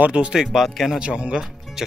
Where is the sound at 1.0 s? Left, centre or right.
Right.